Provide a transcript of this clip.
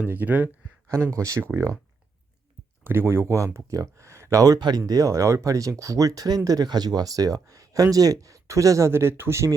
얘기를 하는 것이고요. 그리고 요거 한번 볼게요. 라울팔인데요. 라울팔이 지금 구글 트렌드를 가지고 왔어요. 현재 투자자들의 투심이